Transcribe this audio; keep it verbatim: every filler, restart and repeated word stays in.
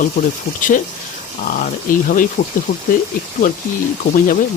করে ফুটছে। আর এইভাবেই ফুটতে ফুটতে একটু আর কি কমে যাবে।